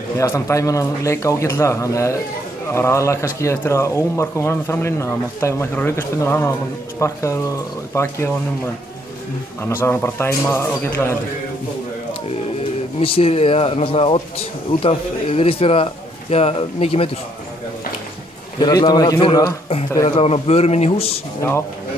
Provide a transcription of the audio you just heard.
Mér fannst hann dæma þennan leik ágætlega, þannig að það var aðallega kannski eftir að Ómar kom fram í framlínuna, hann mátti dæma einhverjar aukaspyrnur á hann og hann sparkaður og í bakið á honum, en annars var hann bara að dæma ágætlega held ég. Missir, ja, náttúrulega Odd út af, virðist vera, já, mikið meiddur. Við vitum það ekki núna. Fer allavega á börum inn í hús. Já.